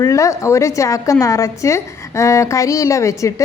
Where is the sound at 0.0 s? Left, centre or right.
Left.